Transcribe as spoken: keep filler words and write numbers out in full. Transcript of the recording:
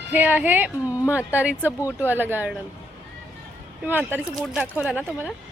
हे आहे म्हातारीचं बूटवाला गार्डन. मी म्हातारीचं बूट दाखवला ना तुम्हाला.